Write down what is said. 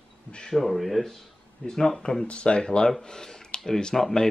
I'm sure he is. He's not come to say hello, and he's not made